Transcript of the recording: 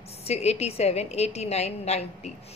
87, 89, 90.